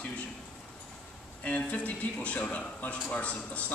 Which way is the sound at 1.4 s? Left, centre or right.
Left.